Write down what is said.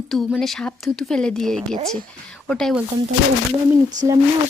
মানে সাপ থুতু ফেলে দিয়ে গেছে, ওটাই বলতাম। তবে ওগুলো আমি নিচ্ছিলাম না।